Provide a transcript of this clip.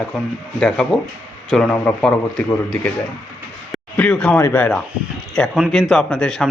এখন দেখাবো। চলুন আমরা পরবর্তী গরুর দিকে যাই। প্রিয় খামারি ভাইরা, এখন কিন্তু আপনাদের সামনে।